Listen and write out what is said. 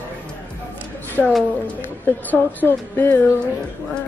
So the total bill.